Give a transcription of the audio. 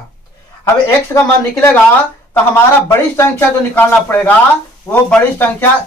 अब x का मान निकलेगा तो हमारा बड़ी संख्या जो निकालना पड़ेगा वो बड़ी संख्या।